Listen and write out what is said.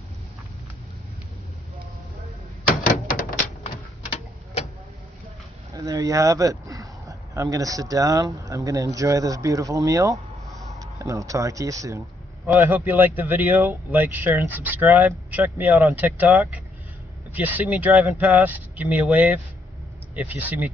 And there you have it. I'm going to sit down. I'm going to enjoy this beautiful meal, and I'll talk to you soon. Well, I hope you liked the video. Like, share, and subscribe. Check me out on TikTok. If you see me driving past, give me a wave. If you see me